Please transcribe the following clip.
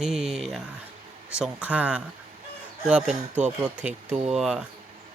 ที่ส่งค่า เพื่อเป็นตัว protect ตัว